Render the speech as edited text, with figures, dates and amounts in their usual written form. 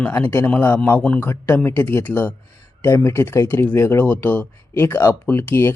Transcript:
आणि त्याने मला मागून घट्ट मिठीत घेतलं. त्या मिठीत काहीतरी वेगळं होतं. एक आपुलकी, एक.